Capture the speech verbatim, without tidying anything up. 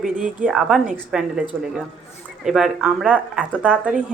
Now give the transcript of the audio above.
বেরিয়ে গিয়ে আবার নেক্সট প্যান্ডেলে চলে গেলাম। এবার আমরা এত তাড়াতাড়ি।